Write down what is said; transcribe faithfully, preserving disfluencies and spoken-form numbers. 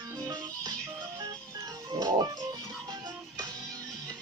Oh.